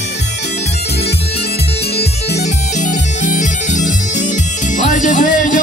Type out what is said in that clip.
Haydi.